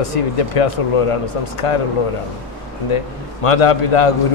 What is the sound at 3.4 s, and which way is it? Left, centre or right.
Speech, left.